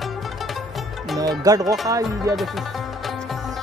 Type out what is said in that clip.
نو ګډ غوښه وي بیا داسې.